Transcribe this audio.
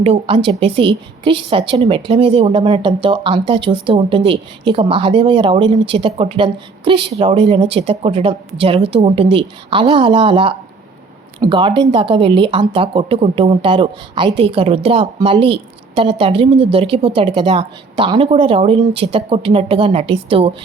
అని చెప్పేసి క్రిష్ సత్యను మెట్ల మీదే ఉండమనటంతో అంతా చూస్తూ ఉంటుంది. ఇక మహాదేవయ్య రౌడీలను చితక్కొట్టడం, క్రిష్ రౌడీలను చితక్కొట్టడం జరుగుతూ ఉంటుంది. అలా అలా అలా గార్డెన్ దాకా వెళ్ళి అంతా కొట్టుకుంటూ ఉంటారు. అయితే ఇక రుద్ర మళ్ళీ తన తండ్రి ముందు దొరికిపోతాడు కదా, తాను కూడా రౌడీలను చితక్కొట్టినట్టుగా నటిస్తూ.